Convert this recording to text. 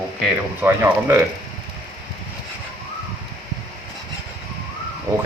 โอเค เดี๋ยวผมซอยยอก่อนเน่อ โอเ